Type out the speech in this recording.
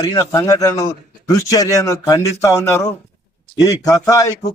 జరిగిన సంఘటనను, దుశ్చర్యను ఖండిస్తా ఉన్నారు. ఈ కసాయి.